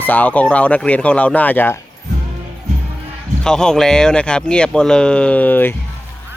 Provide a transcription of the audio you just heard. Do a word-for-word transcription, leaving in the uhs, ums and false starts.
สาวของเรานักเรียนของเราน่าจะ เข้าห้องแล้วนะครับ เงียบหมดเลย